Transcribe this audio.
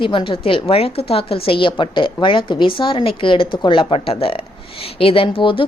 நீதிமன்றத்தில் வழக்கு தாக்கல் செய்யப்பட்டு வழக்கு விசாரணைக்கு எடுத்துக் கொள்ளப்பட்டது. இதன்போது